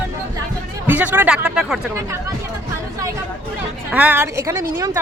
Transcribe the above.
বিশেষ করে ডাক্তারটা খরচা কমানো। হ্যাঁ, আর এখানে মিনিমাম।